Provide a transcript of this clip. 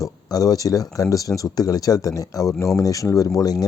അഥവാ ചില കണ്ടസ്റ്റൻസ് ഒത്തു കളിച്ചാൽ തന്നെ അവർ നോമിനേഷനിൽ വരുമ്പോൾ എങ്ങനെ